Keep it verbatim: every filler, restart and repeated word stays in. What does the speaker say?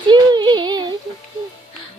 Doing?